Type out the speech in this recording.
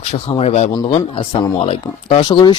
খামারে ভাই বন্ধুগণ, আসসালামু আলাইকুম। তো আশা করি।